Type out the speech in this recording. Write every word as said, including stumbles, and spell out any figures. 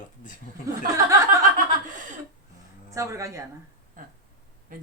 같은데. 잡으러 가게 하나. 응.